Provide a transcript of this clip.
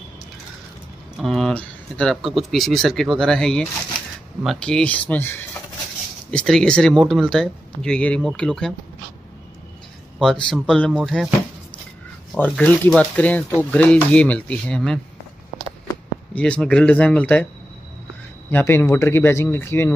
और इधर आपका कुछ पीसीबी सर्किट वगैरह है ये। बाकी इसमें इस तरीके से रिमोट मिलता है, जो ये रिमोट की लुक है, बहुत ही सिंपल रिमोट है। और ग्रिल की बात करें तो ग्रिल ये मिलती है हमें, ये इसमें ग्रिल डिज़ाइन मिलता है। यहाँ पे इन्वर्टर की बैजिंग लिखी हुई है।